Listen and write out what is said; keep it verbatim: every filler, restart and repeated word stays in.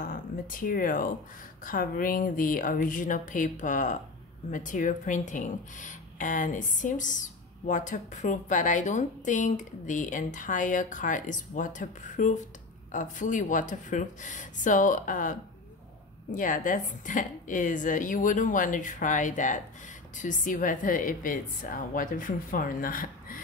Material covering the original paper material printing, and it seems waterproof, but I don't think the entire card is waterproof, uh, fully waterproof. So uh, yeah, that's that is uh, you wouldn't want to try that to see whether if it's uh, waterproof or not.